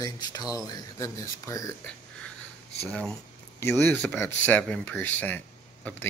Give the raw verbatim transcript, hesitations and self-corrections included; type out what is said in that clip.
Inch taller than this part. So you lose about seven percent of the